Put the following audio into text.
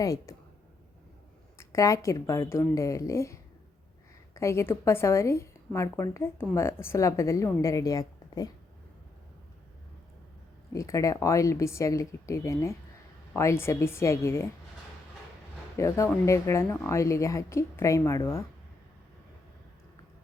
ಆಯಿತು. ಕ್ರ್ಯಾಕ್ ಇರಬಾರ್ದು ಉಂಡೆಯಲ್ಲಿ. ಕೈಗೆ ತುಪ್ಪ ಸವರಿ ಮಾಡಿಕೊಂಡ್ರೆ ತುಂಬ ಸುಲಭದಲ್ಲಿ ಉಂಡೆ ರೆಡಿ ಆಗ್ತದೆ. ಈ ಕಡೆ ಆಯಿಲ್ ಬಿಸಿಯಾಗಲಿಕ್ಕೆ ಇಟ್ಟಿದ್ದೇನೆ. ಆಯಿಲ್ ಸಹ ಬಿಸಿಯಾಗಿದೆ. ಇವಾಗ ಉಂಡೆಗಳನ್ನು ಆಯಿಲಿಗೆ ಹಾಕಿ ಫ್ರೈ ಮಾಡುವ.